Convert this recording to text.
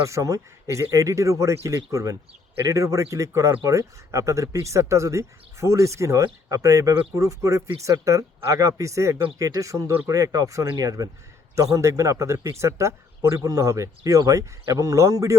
সময় এই যে এডিটের উপরে ক্লিক করবেন। এডিটের উপরে ক্লিক করার পরে আপনাদের পিকচারটা যদি ফুল স্ক্রিন হয়, আপনারা এইভাবে ক্রুপ করে পিকচারটার আগা পিছে একদম কেটে সুন্দর করে একটা অপশনে নিয়ে আসবেন। তখন দেখবেন আপনাদের পিকচারটা পরিপূর্ণ হবে প্রিয় ভাই। এবং লং ভিডিও।